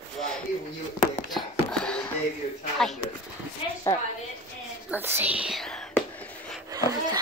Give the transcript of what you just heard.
Right, he knew exactly. So they gave you time to Test drive it and Let's see.